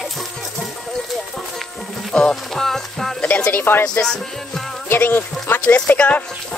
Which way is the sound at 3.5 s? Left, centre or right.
Left.